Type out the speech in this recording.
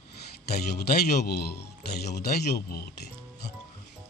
大丈夫大丈夫大丈夫大丈夫って。